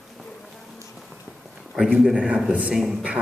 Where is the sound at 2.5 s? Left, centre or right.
Right.